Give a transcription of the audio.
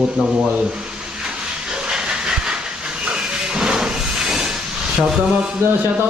Ng wall. Shout out.